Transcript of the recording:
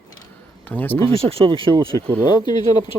To nie jest No widzisz, jak człowiek się uczy, kurde. Nawet nie wiedziałem na początku.